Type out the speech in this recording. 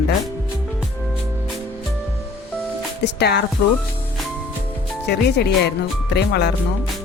ഇത് star fruit, ചെറിയ ചെടിയായിരുന്നു, ഇത്രയും വളർന്നു.